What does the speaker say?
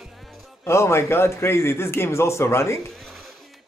Oh my god, crazy. This game is also running.